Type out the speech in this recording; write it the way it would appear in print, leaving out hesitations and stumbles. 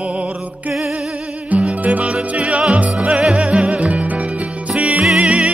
¿Por qué te marchaste? Si